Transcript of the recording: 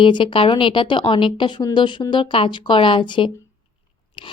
লেগেছে, কারণ এটাতে অনেকটা সুন্দর সুন্দর কাজ করা আছে।